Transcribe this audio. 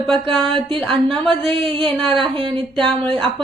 स्वयंपाकातील अन्नामध्ये येणार आहे आणि त्यामुळे आपण.